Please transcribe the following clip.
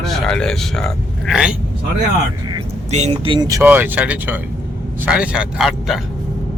7:30। হ্যাঁ, 8:30। 3 3 6, 6:30, 7:30, 8টা।